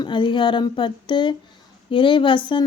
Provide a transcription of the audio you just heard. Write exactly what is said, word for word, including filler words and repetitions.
அதிகாரம் பத்து, இறைவசனம்.